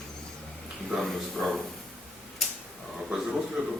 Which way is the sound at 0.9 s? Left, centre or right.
Centre.